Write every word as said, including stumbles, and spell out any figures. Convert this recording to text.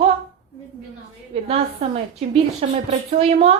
Від нас самих. Чим більше ми працюємо,